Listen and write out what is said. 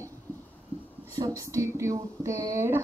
Substituted.